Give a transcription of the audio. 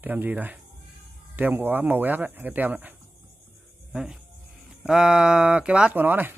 Tem gì đây? Tem của màu S đấy, cái tem này. Đấy. Cái bát của nó này.